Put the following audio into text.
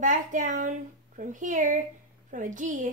Back down from here, from a G.